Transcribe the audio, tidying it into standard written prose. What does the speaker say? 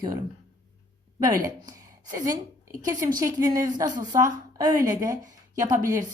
Böyle. Sizin kesim şekliniz nasılsa öyle de yapabilirsiniz.